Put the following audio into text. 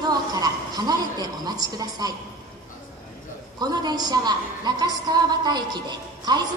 ドアから離れてお待ちください。この電車は中洲川端駅で貝塚。